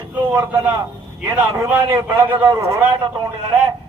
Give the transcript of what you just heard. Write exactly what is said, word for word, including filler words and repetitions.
ವಿಷ್ಣುವರ್ಧನ ಏನ ಅಭಿಮಾನಿ ಬಳಗದವರು ಹೋರಾಟ ತಗೊಂಡಿದ್ದಾರೆ.